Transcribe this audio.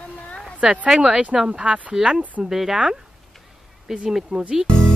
So, jetzt zeigen wir euch noch ein paar Pflanzenbilder. Busy mit Musik.